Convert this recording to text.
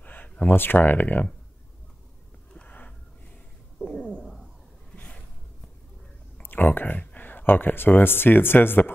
And let's try it again. Okay, so let's see, it says the